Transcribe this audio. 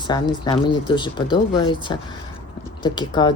Не знаю, мені дуже подобається такі.